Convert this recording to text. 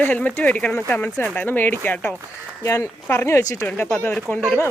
Helmet മേടിക്കണം എന്ന് comments കണ്ടായിരുന്നു, മേടിക്കാം കേട്ടോ. ഞാൻ പറഞ്ഞു വെച്ചിട്ടുണ്ട്. അപ്പോൾ അത് അവർ കൊണ്ടുവരുമ്പോൾ.